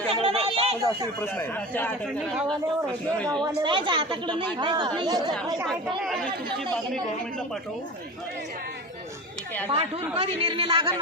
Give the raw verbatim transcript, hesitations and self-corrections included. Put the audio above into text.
म्हणजे असे प्रश्न आहे. त्याच्या हाताकडे नाही, त्याच्यात नाही. आम्ही तुमची मागणी गव्हर्नमेंटला पाठवू. पाठवून कधी निर्णय लागल?